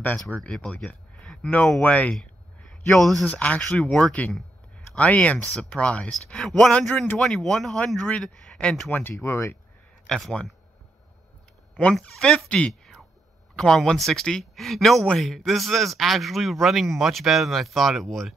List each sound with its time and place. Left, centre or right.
0.0 s speech: left
2.1 s a sound: centre
3.3 s speech: left
9.1 s speech: left
10.0 s speech: centre
12.0 s speech: centre